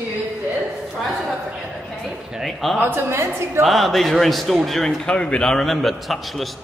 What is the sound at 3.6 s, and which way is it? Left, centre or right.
A man's voice, centre.